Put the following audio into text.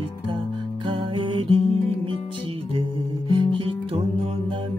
た帰り道で人の。